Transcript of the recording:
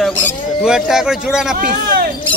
2000 টাকা করে জোড়া না পিস?